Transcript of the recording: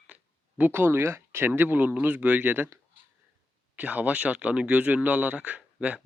Bu konuya kendi bulunduğunuz bölgeden ki hava şartlarını göz önüne alarak ve